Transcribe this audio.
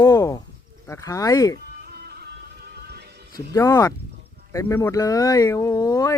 ตะไคร้ สุดยอด เต็มไปหมดเลย โอ้ย